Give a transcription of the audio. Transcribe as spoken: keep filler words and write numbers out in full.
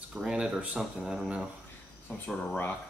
It's granite or something, I don't know. Some sort of rock.